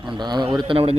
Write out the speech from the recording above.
ഉണ്ട്. ഒരുത്തനവിടെ.